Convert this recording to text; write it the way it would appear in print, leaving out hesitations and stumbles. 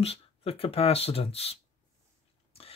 the capacitance.